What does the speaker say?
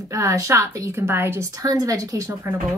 shop that you can buy just tons of educational printables.